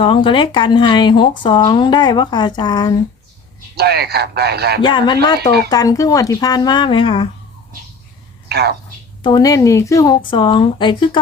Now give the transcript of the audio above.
2ก็เลขกันให้62ได้บ่ค่ะอาจารย์ ได้ครับได้ได้ ย่านมันมาโตกันคืองวดที่ผ่านมาไหมคะ ครับ ตัวเน้นนี่คือ62เอ้ยคือ